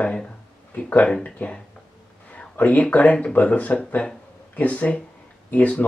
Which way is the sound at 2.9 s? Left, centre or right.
Left.